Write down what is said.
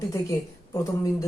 থেকে প্রথম বিন্দু।